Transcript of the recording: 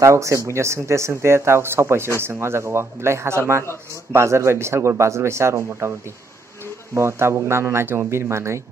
Tabuk se buino swngte swngte tabuk sokpaisio chwng o jaga o. Belai hachama bazar bai Bishalgarh bazar bai charo motamuti. Bo tabuk nana nai tongo bini manwi.